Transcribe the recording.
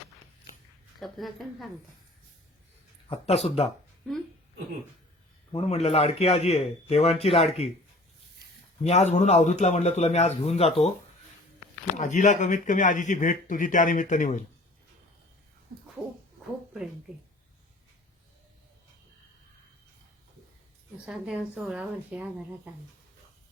स्वप्नातून सांगतात. आत्ता सुद्धा? हं? म्हणून म्हणलं लाडकी आजी आहे, देवांची लाडकी. मी आज म्हणून अवधूतला म्हणलं तुला मी आज घेऊन जातो की आजीला कमीत कमी आजीची भेट तुझी त्या निमित्ताने होईल. खूप खूप प्रेम केलं. असा देव 16 वर्ष या घरात आला.